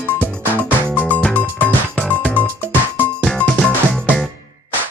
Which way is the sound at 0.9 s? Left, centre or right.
Left.